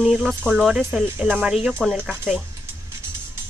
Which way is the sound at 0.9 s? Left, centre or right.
Centre.